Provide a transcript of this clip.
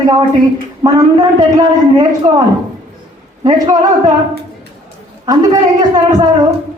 కాబట్టి మనందరం టెక్నాలజీ నేర్చుకోవాలి. నేర్చుకోవాలా వద్దా? అందుకని ఏం చేస్తున్నారంటే సారు,